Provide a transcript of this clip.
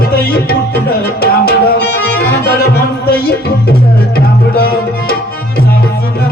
म्हणतई फुटलं तांबड, आंधळ म्हणतई फुटलं तांबड.